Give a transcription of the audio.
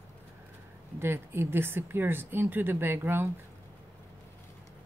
that it disappears into the background.